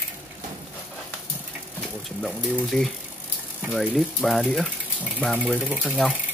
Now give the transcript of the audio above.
Bộ chuyển động DOG 10 lít 3 đĩa, 30 tốc độ khác nhau.